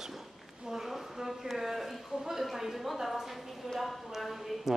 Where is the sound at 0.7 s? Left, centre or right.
Centre.